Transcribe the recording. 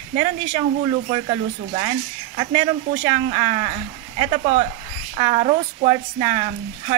Meron din siyang hulu for kalusugan. At meron po siyang, eto po, rose quartz na heart.